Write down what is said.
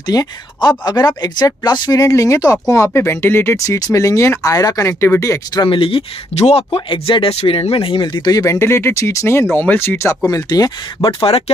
हैं। अब अगर आप XZ plus variant लेंगे तो आपको वहाँ पे वेंटिलेटेड सीट्स मिलेंगी and Aira connectivity extra मिलेगी, जो आपको XZS variant में नहीं मिलती। तो ये वेंटिलेटेड सीट्स नहीं है, नॉर्मल सीट्स आपको मिलती हैं। बट फ़र्क क्या